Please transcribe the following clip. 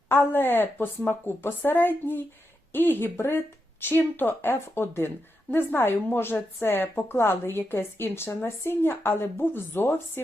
Але по смаку посередній, і гібрид Чинто F1. Не знаю, може, це поклали якесь інше насіння, але був зовсім.